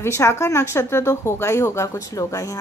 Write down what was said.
विशाखा नक्षत्र तो होगा ही होगा कुछ लोग का यहाँ।